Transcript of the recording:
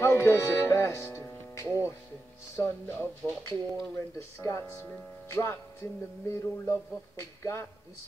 How does a bastard, orphan, son of a whore and a Scotsman, dropped in the middle of a forgotten